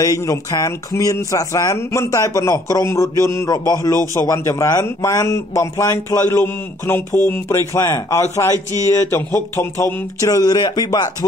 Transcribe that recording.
ងរំខានគ្មានស្រាកស្រានមិនតែប៉ុណ្ណោះក្រុមរថយន្តរបស់លោកសុវណ្ណចម្រើនបានបំផ្លាញផ្លូវលំក្នុងភូមិព្រៃខ្លាឲ្យក្លាយជាចង្ហុកធំធំជ្រៅរាក់ពិបាកធ្វើ។